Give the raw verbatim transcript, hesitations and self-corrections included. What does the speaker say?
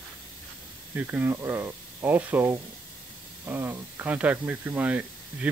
You can uh, also uh, contact me through my